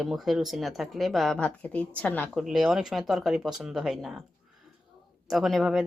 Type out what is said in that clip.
মুখে রুচি না থাকলে বা ভাত খেতে ইচ্ছা না করলে, অনেক সময় তরকারি পছন্দ হয় না, তখন এভাবে।